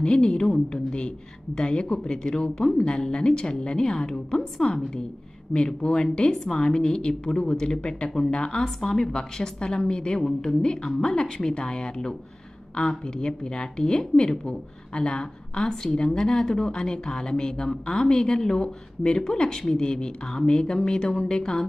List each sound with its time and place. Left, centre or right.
0.0 s a woman's voice: left
6.3 s a woman's voice: centre
8.6 s a woman's voice: centre
9.0 s a woman's voice: centre